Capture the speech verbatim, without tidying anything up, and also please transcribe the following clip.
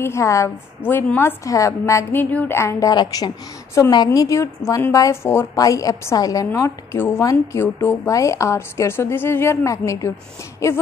Have we must have magnitude and direction. So magnitude one by four pi epsilon naught q one q two by r square. So this is your magnitude. If